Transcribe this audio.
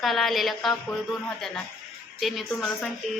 काल आलेल्या काकू दोन होत्या ना, त्यांनी तुम्हाला सांगते.